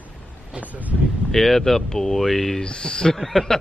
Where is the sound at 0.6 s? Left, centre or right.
Right.